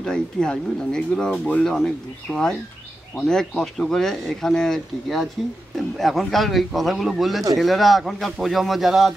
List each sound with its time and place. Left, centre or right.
0.0 s speech: centre